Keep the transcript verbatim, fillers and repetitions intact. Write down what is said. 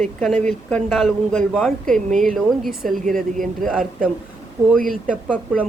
கனவில் கண்டால் உங்கள் வாழ்க்கை மேலோங்கி செல்கிறது என்று அர்த்தம். கோயில் தெப்பக்குளம்.